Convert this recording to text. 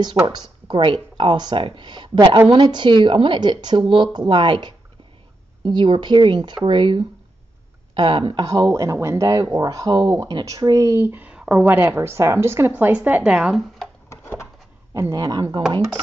This works great also. But I wanted it to look like you were peering through a hole in a window or a hole in a tree or whatever. So I'm just going to place that down, and then I'm going